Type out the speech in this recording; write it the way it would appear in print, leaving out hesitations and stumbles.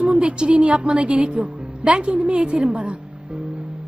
Bekçiliğini yapmana gerek yok. Ben kendime yeterim Baran.